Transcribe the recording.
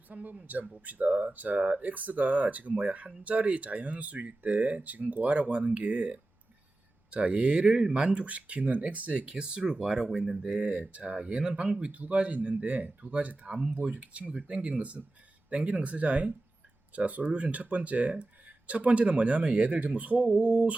3번 문제 한번 봅시다. 자, x가 지금 뭐야? 한 자리 자연수일 때 지금 구하라고 하는 게, 자, 얘를 만족시키는 x의 개수를 구하라고 했는데, 자, 얘는 방법이 두 가지 있는데, 두 가지 다 한번 보여줄게. 친구들 땡기는 거 쓰자. 자, 솔루션 첫 번째. 첫 번째는 뭐냐면 얘들 전부